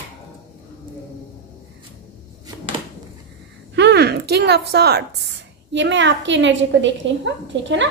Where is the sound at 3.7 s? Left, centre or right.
Right.